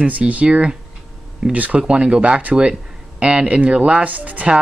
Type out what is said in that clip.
You can see here, you just click one and go back to it. And in your last tab,